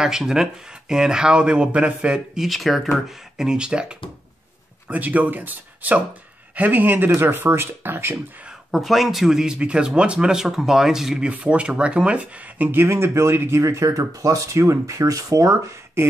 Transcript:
Actions in it and how they will benefit each character in each deck that you go against. So, Heavy-Handed is our first action. We're playing two of these because once Menasor combines, he's going to be a force to reckon with, and giving the ability to give your character +2 and pierce 4 is